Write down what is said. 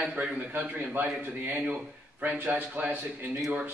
Ninth grader in the country invited to the annual Franchise Classic in New York.